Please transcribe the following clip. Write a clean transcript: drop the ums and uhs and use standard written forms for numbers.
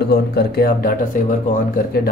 On करके आप data saver को ऑन करके।